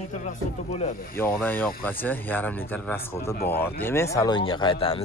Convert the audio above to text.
Litr расход i bo'ladi. Yoqdan yoqqacha yarim litr расход i bor. Demak, salonga qaytamiz.